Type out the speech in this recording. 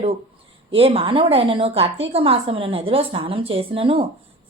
ఏ మానవుడైనను కార్తీక మాసమున నదిలో స్నానం చేసినను.